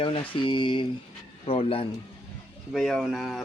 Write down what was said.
Na si Roland. Si Bayaw na.